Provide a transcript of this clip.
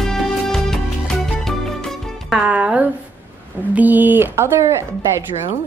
Have the other bedroom.